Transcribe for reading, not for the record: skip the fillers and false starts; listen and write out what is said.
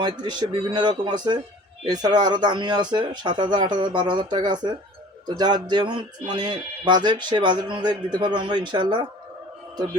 3500 বিভিন্ন রকম আছে। এছাড়া আরও দামিও আছে, 7000, 8000, 12,000 টাকা আছে। তো যার যেমন মানে বাজেট, সে বাজেট অনুযায়ী দিতে পারবো আমরা ইনশাআল্লাহ। তো।